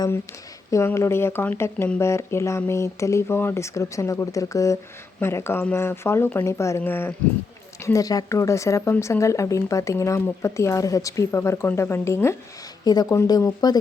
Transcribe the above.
இவங்களுடைய contact number எல்லாமே தெளிவாக டிஸ்கிரிப்ஷனில் கொடுத்துருக்கு. மறக்காமல் ஃபாலோ பண்ணி பாருங்கள். இந்த டிராக்டரோட சிறப்பம்சங்கள் அப்படின்னு பார்த்தீங்கன்னா 36 HP power கொண்ட வண்டிங்க. இதை கொண்டு 30.